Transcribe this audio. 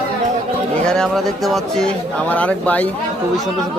এখানে আমরা দেখতে পাচ্ছি আমার আরেক ভাই খুবই সুন্দর সুন্দর।